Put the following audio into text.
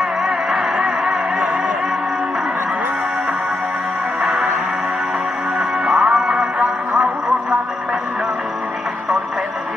บางระจันเขารวมกันเป็นหนึ่งมีตนเป็นที่